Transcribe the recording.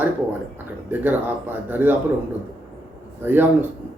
పారిపోవాలి. అక్కడ దగ్గర ఆ దరిదాపులో ఉండొద్దు. దయ్యాలను.